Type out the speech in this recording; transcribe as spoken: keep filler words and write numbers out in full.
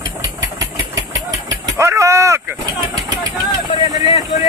और रोक।